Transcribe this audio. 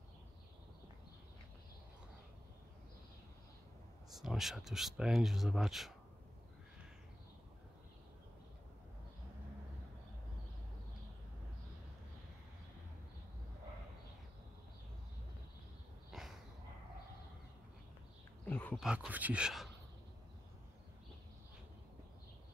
Sąsiad już spędził, zobaczył. U chłopaków cisza.